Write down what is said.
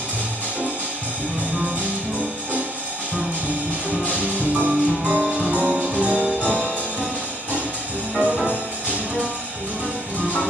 (no speech)